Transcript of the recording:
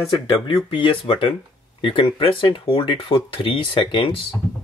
Has a WPS button. You can press and hold it for 3 seconds.